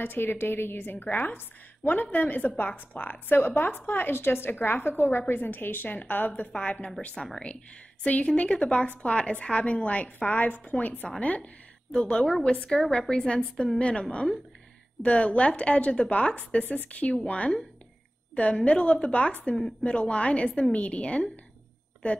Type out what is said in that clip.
Quantitative data using graphs. One of them is a box plot. So a box plot is just a graphical representation of the five number summary. So you can think of the box plot as having like 5 points on it. The lower whisker represents the minimum. The left edge of the box, this is Q1. The middle of the box, the middle line, is the median. The